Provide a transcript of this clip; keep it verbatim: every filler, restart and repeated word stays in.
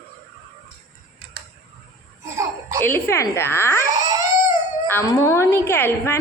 ఎలిఫెంటా? అమ్మో, నీకు ఎలిఫెంట్.